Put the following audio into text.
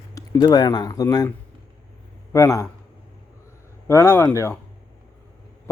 ഇത് വേണോ തിന്നാൻ? വേണോ? വേണോ വേണ്ടയോ?